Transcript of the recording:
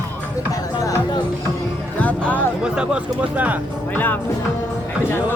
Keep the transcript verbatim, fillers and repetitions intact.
Shout out! Kumusta, boss? Kumusta? Okay lang. Ayun.